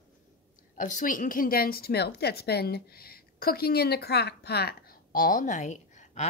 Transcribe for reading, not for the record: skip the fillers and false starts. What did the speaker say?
of sweetened condensed milk that's been cooking in the crock pot all night.